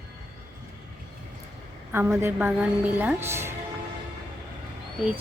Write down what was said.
আমাদের বাগান বিলাস। এই।